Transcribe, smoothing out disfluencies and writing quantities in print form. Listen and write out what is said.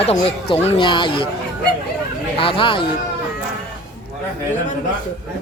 ต้องไปสรงหญ้าอีก อาท่าอีก